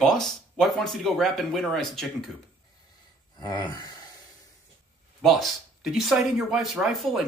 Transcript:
Boss, wife wants you to go wrap and winterize the chicken coop. Boss, did you sight in your wife's rifle and